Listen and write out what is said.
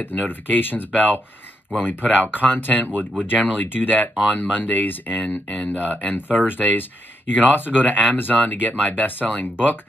Hit the notifications bell when we put out content. We'll generally do that on Mondays and Thursdays. You can also go to Amazon to get my best-selling book.